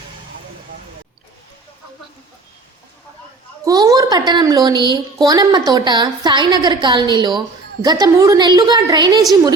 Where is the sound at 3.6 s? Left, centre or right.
Centre.